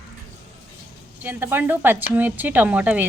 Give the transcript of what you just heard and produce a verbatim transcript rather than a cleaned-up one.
చింతపండు, పచ్చిమిర్చి, టమోటా వేసి.